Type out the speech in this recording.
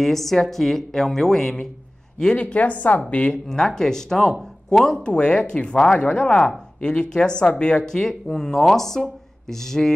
Esse aqui é o meu M. E ele quer saber na questão quanto é que vale, olha lá, ele quer saber aqui o nosso G.